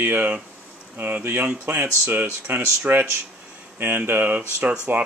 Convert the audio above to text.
The young plants kind of stretch and start flopping.